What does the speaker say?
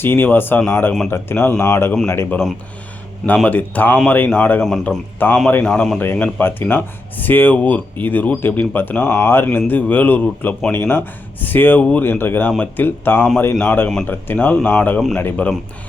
சீனிவாசா நாடக மன்றத்தினால் நாடகம் நடைபெறும். நமது தாமரை நாடக மன்றம். தாமரை நாடக மன்றம் எங்கன்னு பார்த்தீங்கன்னா சேவூர். இது ரூட் எப்படின்னு பார்த்தீங்கன்னா ஆறிலேருந்து வேலூர் ரூட்டில் போனீங்கன்னா சேவூர் என்ற கிராமத்தில் தாமரை நாடக மன்றத்தினால் நாடகம் நடைபெறும்.